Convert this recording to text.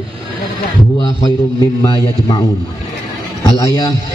Huwa khairum mimma yajma'un. Al-ayah.